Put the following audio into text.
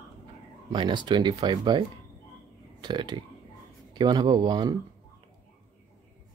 Minus 25 by 30 কিমান হ'ব? One.